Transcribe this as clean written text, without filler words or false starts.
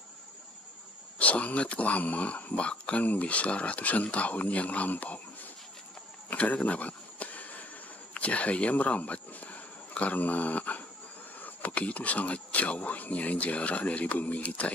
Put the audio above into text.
Sangat lama, bahkan bisa ratusan tahun yang lampau. Karena kenapa? Cahaya merambat karena begitu sangat jauhnya jarak dari bumi kita.